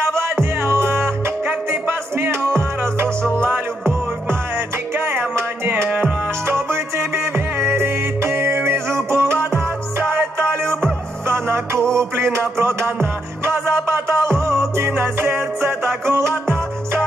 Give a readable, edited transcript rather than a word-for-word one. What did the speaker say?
Овладела, как ты посмела, разрушила любовь, моя дикая манера. Чтобы тебе верить, не вижу повода. Вся эта любовь, она куплена, продана. Глаза потолок и на сердце так холодно. Вся